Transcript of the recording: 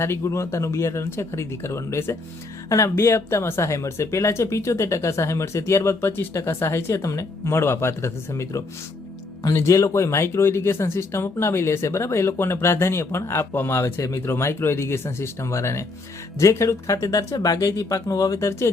સારી ગુણવત્તાનું બિયારણ છે ખરીદી કરવાનું રહેશે અને આ બે હપ્તામાં સહાય મળશે. પહેલાં છે 75% સહાય મળશે, ત્યારબાદ 25% સહાય છે તમને મળવા પાત્ર થશે મિત્રો. અને જે લોકોએ micro irrigation system અપનાવી લેશે, બરાબર, એ લોકોને પ્રાધાન્ય પણ આપવામાં આવે છે મિત્રો, micro irrigation system વાળાને. જે ખેડૂત ખાતેદાર છે, બાગાયતી પાકનું વાવેતર છે.